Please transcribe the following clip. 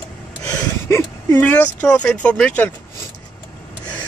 Minister of Information.